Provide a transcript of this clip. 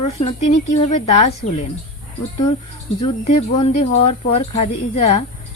প্রশ্ন, তিনি কিভাবে দাস হলেন? উত্তর, যুদ্ধে বন্দী হওয়ার পর খাদিজা